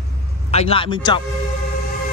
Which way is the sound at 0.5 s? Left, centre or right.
Left.